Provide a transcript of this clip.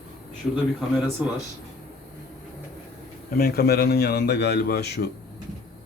Şurada bir kamerası var. Hemen kameranın yanında galiba şu.